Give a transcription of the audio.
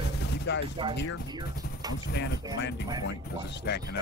If you guys can hear, don't stand at the landing point because it's stacking up.